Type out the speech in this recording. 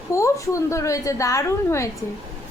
খুব সুন্দর হয়েছে, দারুণ হয়েছে।